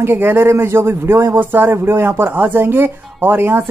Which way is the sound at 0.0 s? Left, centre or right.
Right.